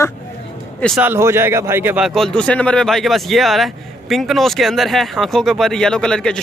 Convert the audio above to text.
इस साल हो जाएगा भाई के बाद कॉल। दूसरे नंबर पे भाई के पास ये आ रहा है, पिंक नोज के अंदर है, आंखों के ऊपर येलो कलर के।